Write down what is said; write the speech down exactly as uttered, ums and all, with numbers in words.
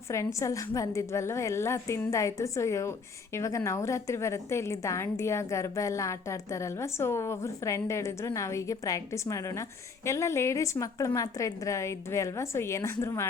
Friends ಎಲ್ಲ ಬಂದಿದ್ವಲ್ವ, ಎಲ್ಲ ತಿಂದಾಯಿತು. So ಇವಾಗ ನವರಾತ್ರಿ ಬರುತ್ತೆ, ಇಲ್ಲಿ ದಾಂಡಿಯಾ ಗರ್ಭ ಎಲ್ಲ ಆಟ ಆಡ್ತಾರಲ್ವ. ಸೊ ಒಬ್ರು ಫ್ರೆಂಡ್ ಹೇಳಿದ್ರು ನಾವು ಹೀಗೆ ಪ್ರಾಕ್ಟೀಸ್ ಮಾಡೋಣ, ಎಲ್ಲ ಲೇಡೀಸ್ ಮಕ್ಕಳು ಮಾತ್ರ ಇದ್ರ ಇದ್ವಿ ಅಲ್ವಾ, ಸೊ ಏನಾದರೂ.